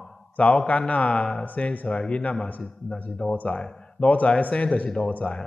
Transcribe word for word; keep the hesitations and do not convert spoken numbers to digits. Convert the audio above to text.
查某囡仔生出来囡仔嘛是，若是奴才，奴才生就是奴才。